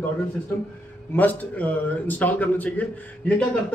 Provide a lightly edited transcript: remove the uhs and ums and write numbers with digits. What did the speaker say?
Guardrail system must install करना चाहिए। ये क्या करता है?